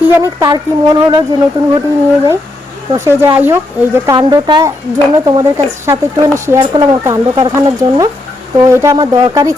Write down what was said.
কি জানি তার কি মন হলো যে নতুন ঘটি নিয়ে যাই। তো সে যাই হোক, এই যে কাণ্ডটার জন্য তোমাদের সাথে একটুখানি শেয়ার করলাম ওর কাণ্ড কারখানার জন্য। তো এটা আমার দরকারই।